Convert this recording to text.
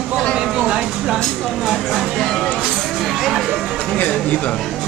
Maybe like plant so much. I can get either.